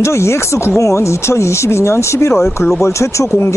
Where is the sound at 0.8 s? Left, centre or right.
Left.